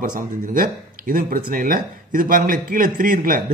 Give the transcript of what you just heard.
Some செஞ்சிருங்க, இதுவும் பிரச்சனை இல்லை. இது பாருங்களேன், கீழே 3 இருக்குல்ல.